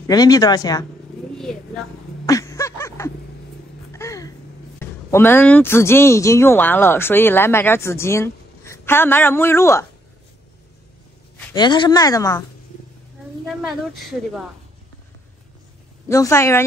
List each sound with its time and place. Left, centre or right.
0.0 s speech: centre
2.2 s a sound: centre
4.7 s speech: centre
11.5 s speech: centre
13.6 s speech: centre
16.1 s speech: centre